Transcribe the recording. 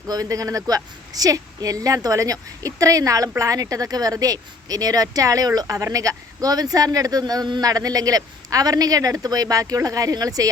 ഗോവിന്ദ് ഇങ്ങനെ നിൽക്കുക. ശേ, എല്ലാം തൊലഞ്ഞു. ഇത്രയും നാളും പ്ലാൻ ഇട്ടതൊക്കെ വെറുതെ. ഇനി ഒരു ഒറ്റ ആളേ ഉള്ളൂ, അവർണിക. ഗോവിന്ദ് സാറിന്റെ അടുത്ത് നിന്നും നടന്നില്ലെങ്കിലും അവർണികയുടെ അടുത്ത് പോയി ബാക്കിയുള്ള കാര്യങ്ങൾ ചെയ്യാം.